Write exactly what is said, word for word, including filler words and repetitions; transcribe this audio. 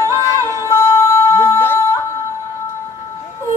Mình đấy.